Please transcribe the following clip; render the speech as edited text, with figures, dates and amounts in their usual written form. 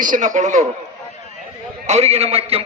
ಬಳಲವರು ಅವರಿಗೆ ನಮ್ಮ ಕೆಂಪ.